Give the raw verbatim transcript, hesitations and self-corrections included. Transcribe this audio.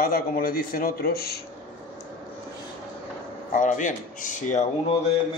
Como le dicen otros. Ahora bien, si a uno de